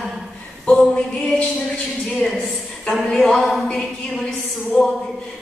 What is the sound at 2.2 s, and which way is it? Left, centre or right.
A woman's voice, centre.